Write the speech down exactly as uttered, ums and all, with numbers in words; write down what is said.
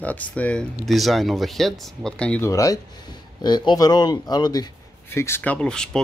That's the design of the head. What can you do, right? Uh, overall, I already fixed a couple of spots.